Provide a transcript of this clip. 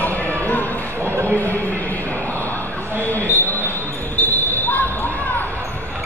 원포인트.